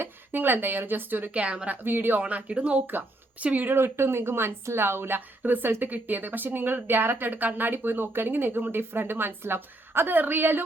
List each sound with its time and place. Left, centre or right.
0.0 s speech: right
2.2 s speech: right
3.4 s a woman's voice: right